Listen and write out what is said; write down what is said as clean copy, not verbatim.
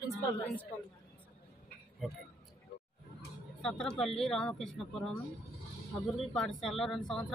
Principal. Okay. Satrapalli Ramakrishnapuram గురుకుల పాఠశాలలో 2 సంవత్సరాలు.